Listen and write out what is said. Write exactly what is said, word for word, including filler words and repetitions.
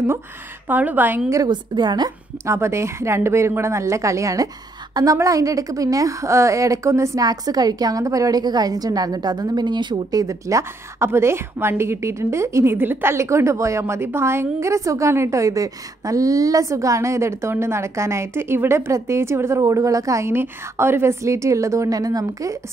അപ്പോൾ അവൾ ഭയങ്കര കുസൃതിയാണ്. അപ്പോൾ അതേ രണ്ടുപേരും കൂടെ നല്ല കളിയാണ്. നമ്മൾ അതിന്റെ ഇടയ്ക്ക് പിന്നെ ഇടയ്ക്കൊന്ന് സ്നാക്സ് കഴിക്കുക അങ്ങനത്തെ പരിപാടിയൊക്കെ കഴിഞ്ഞിട്ടുണ്ടായിരുന്നു കേട്ടോ. അതൊന്നും പിന്നെ ഞാൻ ഷൂട്ട് ചെയ്തിട്ടില്ല. അപ്പോൾ അതേ വണ്ടി കിട്ടിയിട്ടുണ്ട്, ഇനി ഇതിൽ തള്ളിക്കൊണ്ട് പോയാൽ മതി. ഭയങ്കര സുഖമാണ് കേട്ടോ ഇത്, നല്ല സുഖമാണ് ഇതെടുത്തുകൊണ്ട് നടക്കാനായിട്ട്. ഇവിടെ പ്രത്യേകിച്ച് ഇവിടുത്തെ റോഡുകളൊക്കെ അതിന് ആ ഒരു ഫെസിലിറ്റി ഉള്ളത് കൊണ്ട് തന്നെ നമുക്ക്.